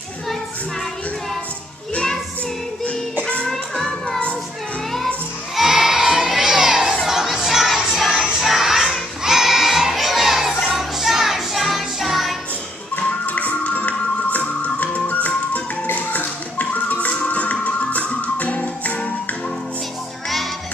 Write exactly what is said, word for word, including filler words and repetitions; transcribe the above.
Your foot's mighty red. Yes, indeed, I'm almost dead. Every little stone will shine, shine, shine. Every little stone will shine, shine, shine. Mister Rabbit.